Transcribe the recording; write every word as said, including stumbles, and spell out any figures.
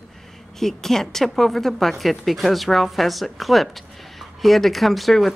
He can't tip over the bucket because Ralph has it clipped. He had to come through with